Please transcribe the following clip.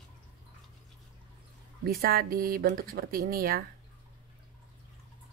Bisa dibentuk seperti ini ya.